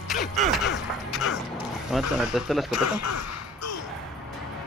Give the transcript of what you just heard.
¿Dónde te metiste la escopeta?